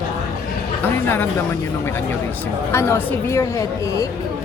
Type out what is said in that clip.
Ano yung naramdaman niyo nung may aneurysm ka? Ano, severe headache.